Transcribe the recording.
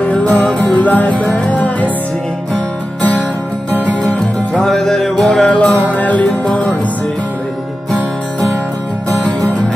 Love to life and I see. Travel the water alone and live more safely.